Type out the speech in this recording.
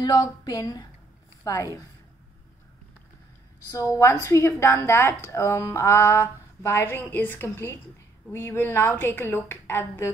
Analog pin 5. So once we have done that, our wiring is complete. We will now take a look at the